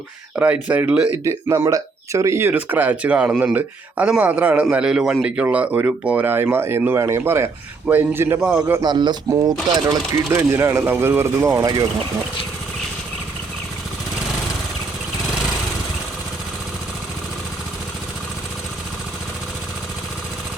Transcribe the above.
Right സൈഡിൽ നമ്മുടെ ചെറിയൊരു സ്ക്രാച്ച് കാണുന്നുണ്ട്. അത് മാത്രമാണ് നിലവിൽ വണ്ടിക്കുള്ള ഒരു പോരായ്മ എന്ന് വേണമെങ്കിൽ പറയാം. എഞ്ചിന്റെ ഭാഗം നല്ല സ്മൂത്തായിട്ടുള്ള കിഡ് എഞ്ചിനാണ്. നമുക്കത് വെറുതെ ഒന്ന് ഓണാക്കി വെക്കാം.